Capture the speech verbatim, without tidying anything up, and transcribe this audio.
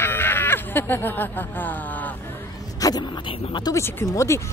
Hajde mama, hajde mama, tu veç ky modi.